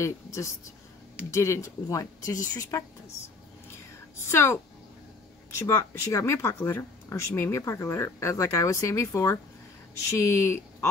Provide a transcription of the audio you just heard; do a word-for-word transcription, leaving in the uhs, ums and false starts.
Just didn't want to disrespect this. So she bought, she got me a pocket letter, or she made me a pocket letter, as like I was saying before. She